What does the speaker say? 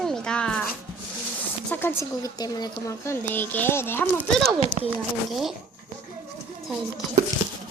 입니다. 착한 친구기 때문에 그만큼 4개. 네, 한번 뜯어볼게요. 한 개. 자, 이렇게.